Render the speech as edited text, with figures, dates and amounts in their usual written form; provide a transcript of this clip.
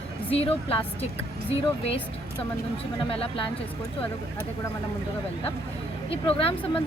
Zero plastic, zero waste సంబంధించి మనం ఎలా ప్లాన్ చేసుకోవచ్చు, అదే కూడా మనం ముందుగా వెళ్తాం. ఈ ప్రోగ్రామ్ సంబంధించి.